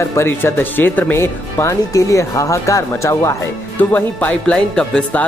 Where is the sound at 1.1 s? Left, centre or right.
Left.